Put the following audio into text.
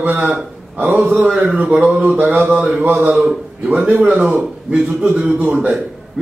అనవసరమైనటువంటి గొడవలు, తగాదాలు, వివాదాలు ఇవన్నీ కూడాను మీ చుట్టూ తిరుగుతూ ఉంటాయి.